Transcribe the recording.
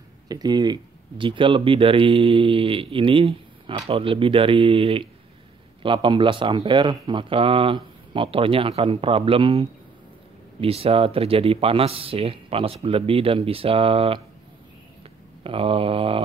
Jadi jika lebih dari ini atau lebih dari 18 ampere, maka motornya akan problem, bisa terjadi panas ya, panas berlebih dan bisa